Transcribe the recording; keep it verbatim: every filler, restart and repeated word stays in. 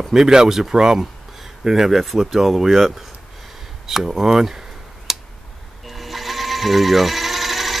Maybe that was the problem. I didn't have that flipped all the way up. So on. There you go.